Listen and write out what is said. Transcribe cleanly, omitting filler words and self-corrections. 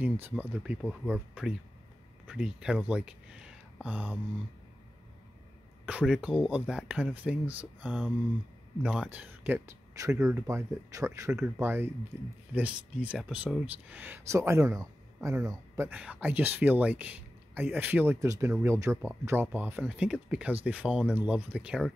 Seen some other people who are pretty kind of like critical of that kind of things, not get triggered by these episodes. So I don't know, but I just feel like I feel like there's been a real drop off, and I think it's because they've fallen in love with the character.